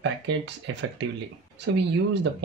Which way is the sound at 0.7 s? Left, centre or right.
Right.